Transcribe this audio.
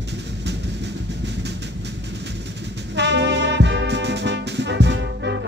(no speech)